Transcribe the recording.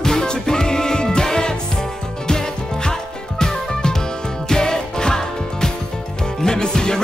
Reach a big dance. Get hot, get hot. Let me see you.